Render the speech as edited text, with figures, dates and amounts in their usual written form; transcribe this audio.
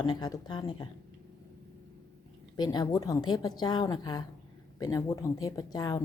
นะคะ ทุกท่านเนี่ยค่ะ เป็นอาวุธของเทพเจ้านะคะ เป็นอาวุธของเทพเจ้า